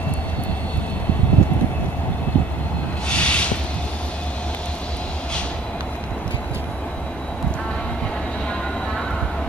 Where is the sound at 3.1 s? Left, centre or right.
Left.